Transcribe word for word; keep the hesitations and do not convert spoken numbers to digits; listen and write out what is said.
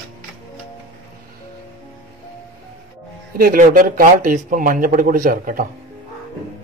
ഇനി ഇതിലോട്ട് ഒരു കാൽ ടീസ്പൂൺ മഞ്ഞൾപ്പൊടി കൂടി ചേർക്കട്ടോ.